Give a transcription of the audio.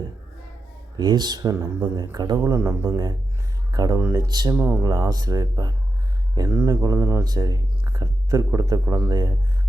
இயேசுவை நம்புங்க, கடவுளை நம்புங்க. கடவுள் நிச்சயமாக உங்களை ஆசீர்வதிப்பார். என்ன குழந்தைனாலும் சரி, கர்த்தர் கொடுத்த குழந்தைய.